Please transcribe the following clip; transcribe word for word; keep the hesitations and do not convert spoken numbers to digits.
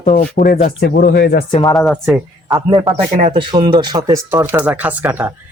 তো পুড়ে যাচ্ছে, বুড়ো হয়ে যাচ্ছে, মারা যাচ্ছে, আপনার পাতা কেন এত সুন্দর সতেজ তরতাজা খাসকাটা?